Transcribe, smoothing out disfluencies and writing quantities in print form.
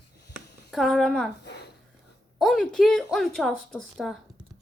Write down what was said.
Kahraman. 12-13 Ağustos'ta.